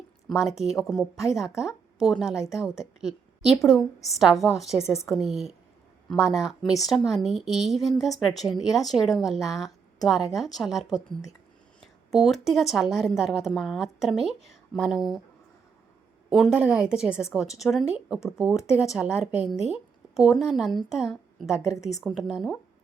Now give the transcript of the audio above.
మనకి ఒక 30 దాకా పూర్ణాలు అయితే అవుతాయి. ఇప్పుడు స్టవ్ ఆఫ్ చేసేసుకుని మన మిశ్రమాన్ని ఈవెన్గా స్ప్రెడ్ చేయండి. ఇలా చేయడం వల్ల త్వరగా చల్లారిపోతుంది. పూర్తిగా చల్లారిన తర్వాత మాత్రమే మనం ఉండలుగా అయితే చేసేసుకోవచ్చు. చూడండి, ఇప్పుడు పూర్తిగా చల్లారిపోయింది. పూర్ణాన్ని అంతా దగ్గరికి తీసుకుంటున్నాను.